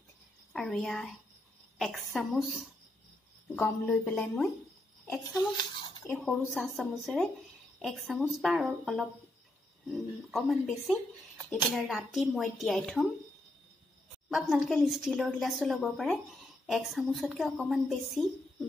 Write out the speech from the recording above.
আৰু এয়া এক চামুচ গম লৈ পেলাই মই এক চামুচ, এই সৰু চাহ চামুচেৰে এক চামুচ বা আৰু অলপ অকণমান বেছি দি পেলাই ৰাতি মই তিয়াই থ'ম। বা আপোনালোকে ষ্টীলৰ গিলাচো ল'ব পাৰে। এক চামুচতকৈ অকণমান বেছি।